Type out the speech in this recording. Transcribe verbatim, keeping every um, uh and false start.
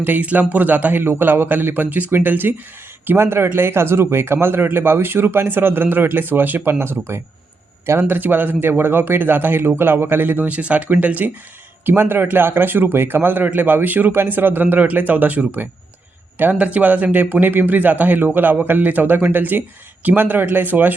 समिती इस्लामपूर जात आहे. लोकल आवक आलेली पंचवीस क्विंटलची. किमान दर भेटले एक हजार रुपये, कमाल दर भेटले बावीसशे रुपये आणि सर्वात दर भेटले सोळाशे पन्नास रुपये. त्यानंतरची बाजार समिती आहे वडगाव पेठ जात आहे. लोकल आवक आलेली दोनशे साठ क्विंटलची. किमान दर भेटले अकराशे रुपये, कमाल दर भेटले बावीसशे रुपये आणि सर्वात दर भेटले चौदाशे रुपये. त्यानंतरची बाजार समिती आहे पुणे पिंपरी जात आहे. लोकल आवक आलेली चौदा क्विंटलची. किमान दर भेटले सोळाशे.